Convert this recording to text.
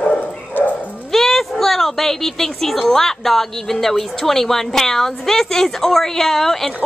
This little baby thinks he's a lap dog even though he's 21 pounds. This is Oreo, and